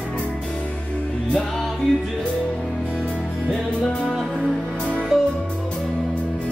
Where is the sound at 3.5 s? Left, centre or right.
Centre.